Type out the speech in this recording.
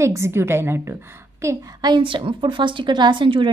Execute అయినట్టు. Okay, ఇప్పుడు first ఇక్కడ రాసిన చూడండి.